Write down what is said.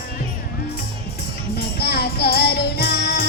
नका करुणा.